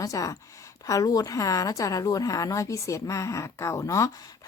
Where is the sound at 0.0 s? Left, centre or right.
Left.